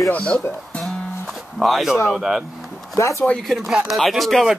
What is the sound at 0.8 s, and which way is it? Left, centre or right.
Music, centre.